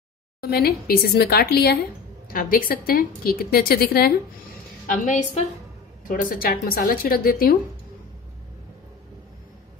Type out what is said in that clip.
तो मैंने पीसेस में काट लिया है, आप देख सकते हैं कि कितने अच्छे दिख रहे हैं। अब मैं इस पर थोड़ा सा चाट मसाला छिड़क देती हूँ।